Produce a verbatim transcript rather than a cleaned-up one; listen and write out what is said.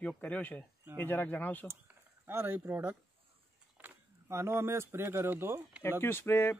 ઉપયોગ કર્યો છે એ જરાક જણાવશો? આ રહી પ્રોડક્ટ. આનો અમે સ્પ્રે કર્યો હતો. એક્યુ સ્પ્રે.